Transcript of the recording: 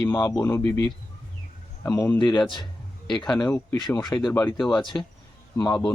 মা বনবিবির মন্দির আছে, এখানেও পিসেমশাইদের বাড়িতেও আছে মা।